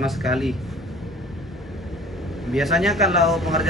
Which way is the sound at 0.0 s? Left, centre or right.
Centre.